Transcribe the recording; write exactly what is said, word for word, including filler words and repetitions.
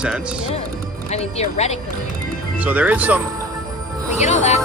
Sense. Yeah. I mean, theoretically. So there is some. We get all that.